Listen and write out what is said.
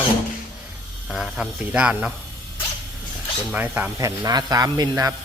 ทำสีด้านเนาะ เป็นไม้3แผ่นหนา3 มิลนะครับ